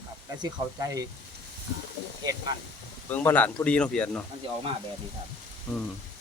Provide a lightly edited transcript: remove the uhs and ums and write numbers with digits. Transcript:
ครับ แล้วสิเข้าใจเฮ็ดมัน เบิ่ง balance พอดีเนาะพี่แอนเนาะ มันสิออกมาแบบนี้ครับ อืม